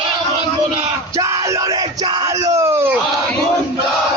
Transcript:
চালো রে চালো।